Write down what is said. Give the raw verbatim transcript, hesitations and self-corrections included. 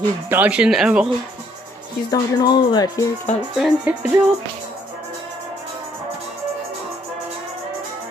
He's dodging all. He's dodging all of that. He got a friend. Joke.